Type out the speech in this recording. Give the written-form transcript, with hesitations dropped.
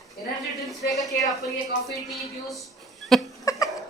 Energy drinks ಬೇಕಾ ಕೇಳ ಅಪ್ಪನಿಗೆ, coffee, tea, juice.